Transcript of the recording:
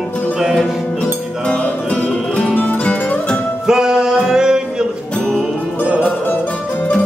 Desta cidade. Venha Lisboa.